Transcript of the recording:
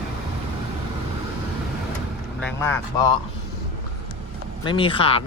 แรงมากเบาะ ไม่มีขาด